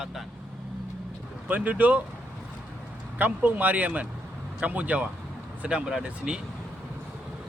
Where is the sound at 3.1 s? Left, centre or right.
Right.